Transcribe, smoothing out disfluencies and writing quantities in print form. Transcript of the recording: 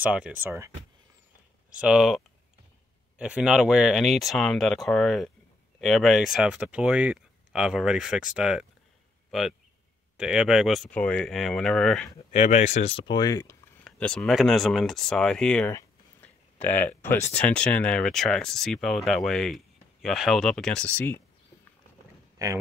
Socket, sorry. So if you're not aware, any time that a car airbags have deployed, I've already fixed that, but the airbag was deployed, and whenever airbags is deployed, there's a mechanism inside here that puts tension and retracts the seatbelt. That way you're held up against the seat. And